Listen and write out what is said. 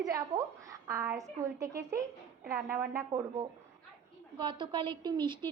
যাব আর স্কুল থেকে এসে রান্নাবান্না করব। গতকাল একটু মিষ্টি।